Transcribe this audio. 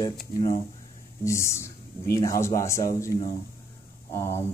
You know, just be in the house by ourselves, you know.